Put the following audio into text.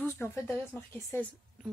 12, mais en fait derrière c'est marqué 16. Donc